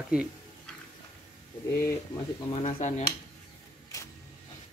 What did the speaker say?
Lagi. Jadi masih pemanasan ya.